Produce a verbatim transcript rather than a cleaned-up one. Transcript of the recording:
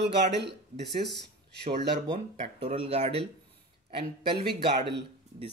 Girdle, this is shoulder bone, pectoral girdle, and pelvic girdle, this.